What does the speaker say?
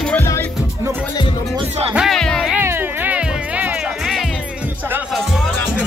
More life, no more lane, no more song. Hey, hey, hey, hey.